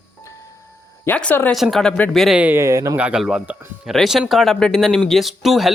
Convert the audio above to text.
ಯಾಕೆ sir ration card update ಬೇರೆ ನಮ್ಗೆ ಆಗಲ್ವಾ ಅಂತ. ರೇಷನ್ ಕಾರ್ಡ್ ಅಪ್ಡೇಟಿಂದ ನಿಮ್ಗೆ ಎಷ್ಟು ಹೆಲ್ಪ್.